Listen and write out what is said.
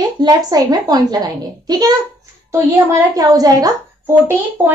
Left side में point लगाएंगे, ठीक है ना। तो ये हमारा क्या हो जाएगा, 14.